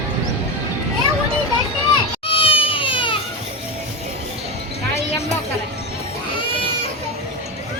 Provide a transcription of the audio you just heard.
કાંઈ એમ ન કરાય.